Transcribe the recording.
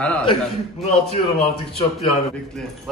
Bunu atıyorum artık, çöp yani. Bekle.